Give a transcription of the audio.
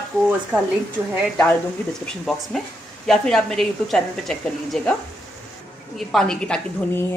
आपको इसका लिंक जो है डाल दूंगी डिस्क्रिप्शन बॉक्स में, या फिर आप मेरे यूट्यूब चैनल पे चेक कर लीजिएगा। ये पानी की टाकी धोनी।